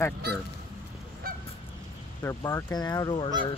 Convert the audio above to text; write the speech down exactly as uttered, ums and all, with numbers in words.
Hector. They're barking out orders.